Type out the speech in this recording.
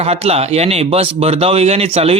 हातला याने बस भरधाव वेगाने चालविली.